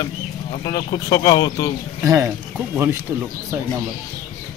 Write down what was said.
আপনারা খুব শোকাহত। হ্যাঁ, খুব ঘনিষ্ঠ লোক 6 নাম্বার।